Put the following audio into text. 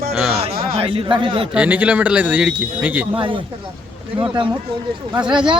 ఎన్ని కిలోమీటర్లు అవుతుంది ఈడికి మీకు? మాది 100 బసరాజా.